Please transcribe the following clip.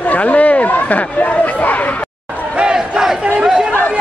Charlie.